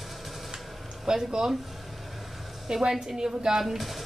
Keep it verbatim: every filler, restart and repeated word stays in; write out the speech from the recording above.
Where's it gone? It went in the other garden.